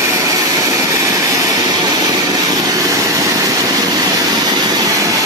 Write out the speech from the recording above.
(no speech)